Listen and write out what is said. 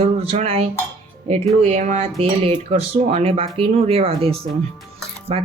જરૂર જણાય એટલું એમાં તેલ એડ કરશું અને બાકીનું રહેવા દેશું.